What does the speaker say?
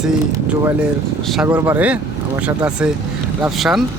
জুবাইলের সাগর পাড়ে, আমার সাথে আছে রাফসান।